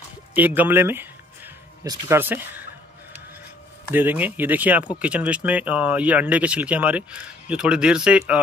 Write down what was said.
एक गमले में इस प्रकार से दे देंगे। ये देखिए आपको किचन वेस्ट में ये अंडे के छिलके हमारे जो थोड़ी देर से